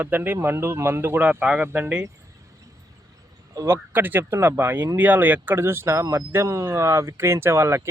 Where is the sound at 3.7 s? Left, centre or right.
Right.